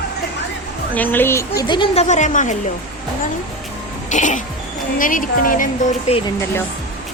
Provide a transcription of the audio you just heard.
ഞങ്ങൾ ഈ ഇതിനെന്താ പറയാ, മഹല്ലോ എന്താണ് ഇങ്ങനെ ഇരിക്കണേന് എന്തോ ഒരു പേരുണ്ടല്ലോ.